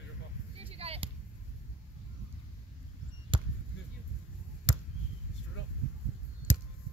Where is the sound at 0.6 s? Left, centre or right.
Right.